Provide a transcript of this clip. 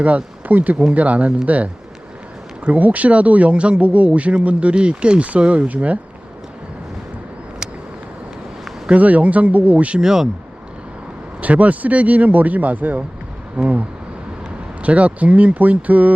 제가 포인트 공개를 안 했는데, 그리고 혹시라도 영상 보고 오시는 분들이 꽤 있어요, 요즘에. 그래서 영상 보고 오시면 제발 쓰레기는 버리지 마세요. 제가 국민 포인트.